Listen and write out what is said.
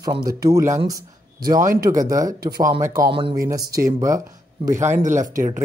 From the two lungs join together to form a common venous chamber behind the left atrium.